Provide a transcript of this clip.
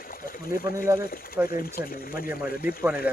ઠંડી પણ નહીં લાગે, કઈ ટેન્શન નહીં, મજે મજે, બીક પણ નહીં લાગે.